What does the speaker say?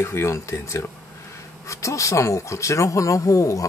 F4.0。太さもこちらの方が。